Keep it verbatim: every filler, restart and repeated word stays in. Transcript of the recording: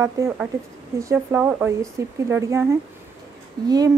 आते हैं artificial flower और ये सीप की लड़ियाँ हैं। ये।